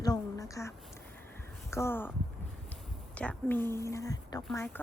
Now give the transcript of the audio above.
ลงนะคะ ก็ จะมีนะคะ ดอกไม้ก็